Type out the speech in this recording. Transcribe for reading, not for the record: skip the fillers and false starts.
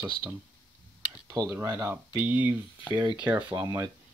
System. I pulled it right out. Be very careful. I'm gonna